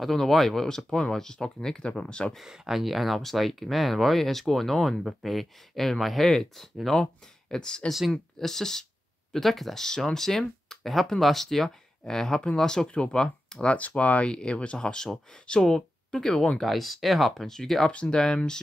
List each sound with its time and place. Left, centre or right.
0.0 s speech: centre
0.7 s speech: centre
2.4 s speech: centre
7.0 s speech: centre
8.1 s speech: centre
9.8 s speech: centre
12.8 s speech: left
13.7 s speech: left
14.2 s speech: left
17.9 s speech: left